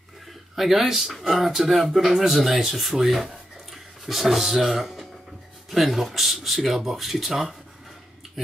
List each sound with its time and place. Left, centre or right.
0.3 s speech: centre